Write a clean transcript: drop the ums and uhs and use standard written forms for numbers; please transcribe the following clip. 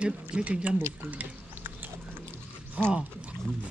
这真正无贵，吼。